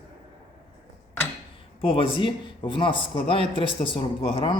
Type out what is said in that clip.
По вазі в нас складає 342 грами.